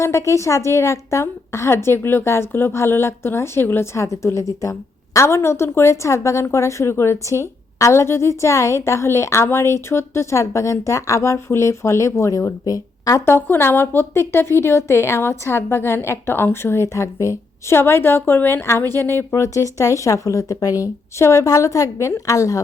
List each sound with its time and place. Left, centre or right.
0.0 s a woman's voice: left
13.2 s a woman's voice: left
19.4 s a woman's voice: left